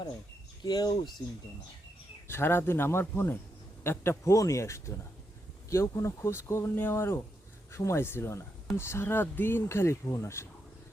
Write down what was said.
কেউ চিনত না। সারাদিন আমার ফোনে একটা ফোনই আসতো না, কেউ কোনো খোঁজ খবর নেওয়ারও সময় ছিল না। সারাদিন খালি ফোন আসে।